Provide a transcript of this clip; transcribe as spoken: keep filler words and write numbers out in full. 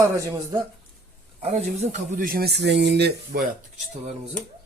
Aracımızda aracımızın kapı döşemesi renginde boyattık çıtalarımızı.